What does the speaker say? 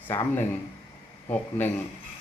31 61